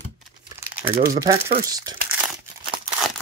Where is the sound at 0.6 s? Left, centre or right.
Centre.